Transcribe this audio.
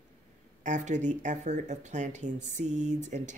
After the effort of planting seeds and